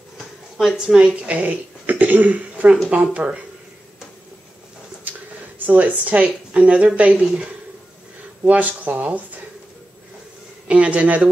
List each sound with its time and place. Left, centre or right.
0.7 s speech: centre
5.1 s a sound: right
5.7 s speech: right
8.5 s speech: right
10.7 s speech: right